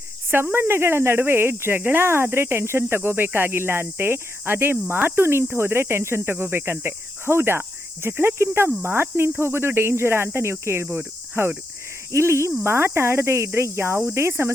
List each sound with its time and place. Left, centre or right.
0.3 s speech: right